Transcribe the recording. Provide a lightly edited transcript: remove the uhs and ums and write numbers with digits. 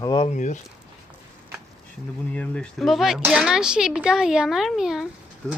Hava almıyor. Şimdi bunu yerleştireceğim. Baba, yanan şey bir daha yanar mı ya? Kızım.